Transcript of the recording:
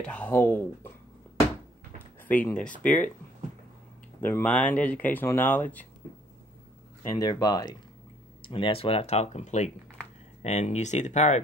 Whole. Feeding their spirit, their mind, educational knowledge, and their body. And that's what I call complete. And you see the power.